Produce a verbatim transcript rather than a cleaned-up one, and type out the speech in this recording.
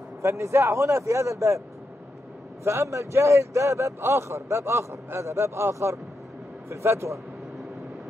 فالنزاع هنا في هذا الباب. فأما الجاهل ده باب آخر، باب آخر، هذا باب آخر في الفتوى.